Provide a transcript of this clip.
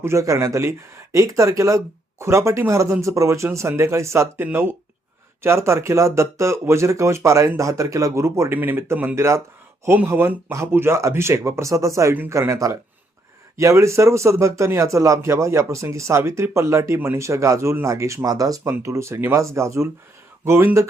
पूजा करण्यात आली. 1 तारखेला खुरापाटी महाराजांचं प्रवचन संध्याकाळी 7 ते 9. 4 तारखेला दत्त वज्रकवच पारायण. 10 तारखेला गुरुपौर्णिमेनिमित्त मंदिरात होम हवन, महापूजा, अभिषेक व प्रसादाचं आयोजन करण्यात आलं. यावेळी सर्व सद्भक्तांनी याचा लाभ घ्यावा. याप्रसंगी सावित्री पल्लाटी, मनीषा गाजूल, नागेश मादास, पंतुलू श्रीनिवास गाजूल, गोविंद.